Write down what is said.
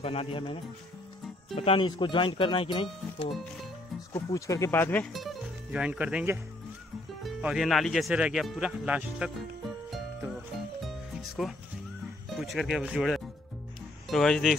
बना दिया मैंने, पता नहीं इसको ज्वाइंट करना है कि नहीं, तो इसको पूछ करके बाद में ज्वाइंट कर देंगे। और ये नाली जैसे रह गया पूरा लास्ट तक, तो इसको पूछ करके अब जोड़े। तो गाइस देख।